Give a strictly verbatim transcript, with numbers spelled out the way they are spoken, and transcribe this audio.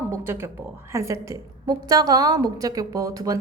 목적격 보어 한 세트. 목적어, 목적격 보어 두 번.